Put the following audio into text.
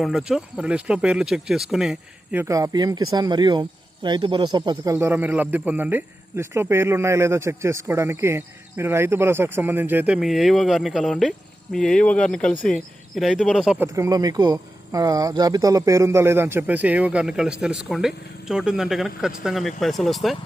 ఉండొచ్చు. మరి లిస్టులో పేర్లు చెక్ చేసుకుని ఈ యొక్క PM Kisan మరియు రైతు భరోసా పథకాల ద్వారా మీరు లబ్ధి పొందండి. లిస్టులో పేర్లు ఉన్నాయా లేదా చెక్ చేసుకోవడానికి మీరు రైతు భరోసాకు సంబంధించి అయితే మీ ఏఈఓ గారిని కలవండి. మీ ఏఈఓ గారిని కలిసి ఈ రైతు భరోసా పథకంలో మీకు జాబితాలో పేరుందా లేదా అని చెప్పేసి ఏఈఓ గారిని కలిసి తెలుసుకోండి. చోటు ఉందంటే కనుక ఖచ్చితంగా మీకు పైసలు వస్తాయి.